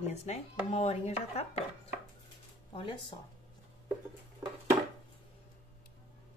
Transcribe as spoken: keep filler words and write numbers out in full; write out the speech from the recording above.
Né? Uma horinha já tá pronto. Olha só.